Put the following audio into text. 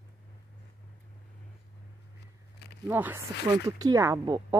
Nossa, quanto quiabo.